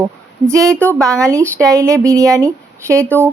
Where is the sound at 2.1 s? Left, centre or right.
Centre.